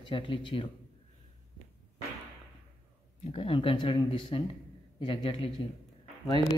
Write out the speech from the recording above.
Exactly 0. Okay, I am considering this end is exactly 0. Why we